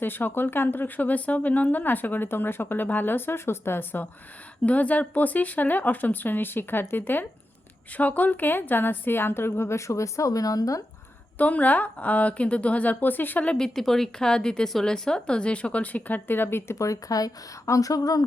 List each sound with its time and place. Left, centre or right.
0.0 s a woman's voice: left
11.3 s speech: left
13.5 s speech: centre; by 16.7 s left
16.7 s speech: left